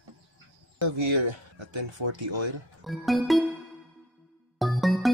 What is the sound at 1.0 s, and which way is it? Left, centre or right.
Speech, right.